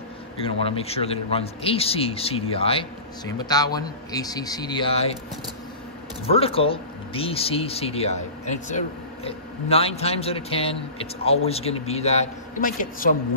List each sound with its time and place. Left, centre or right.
0.4 s speech: centre
6.3 s speech: centre